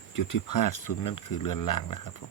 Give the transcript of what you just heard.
จุดที่พาดซุ้มนั่นคือเรือนรางนะครับผม